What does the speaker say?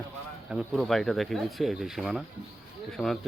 আমি পুরো বাড়িটা দেখিয়ে দিচ্ছি। এই যে সীমানা, এই সীমানা।